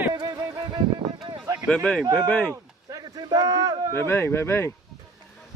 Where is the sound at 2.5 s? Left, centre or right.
Right.